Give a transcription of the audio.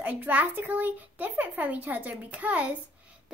Are drastically different from each other because